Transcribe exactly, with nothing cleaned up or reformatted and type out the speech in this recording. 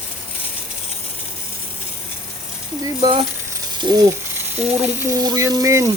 Diba? Oh, purong-puro yan, men.